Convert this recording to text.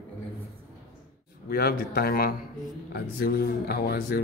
We have the timer at 0 hour 0.